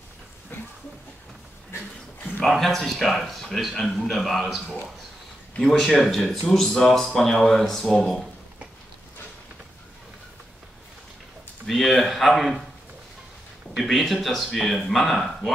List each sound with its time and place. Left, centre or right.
0.5 s a sound: left
2.4 s speech: centre
11.6 s speech: centre
13.8 s speech: centre